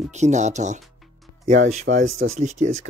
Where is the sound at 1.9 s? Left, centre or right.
Right.